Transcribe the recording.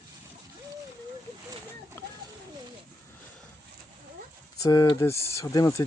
Це десь 11.